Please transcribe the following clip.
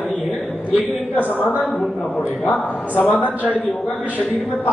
है, लेकिन इनका समाधान ढूंढना पड़ेगा। समाधान शायद ये होगा कि शरीर में।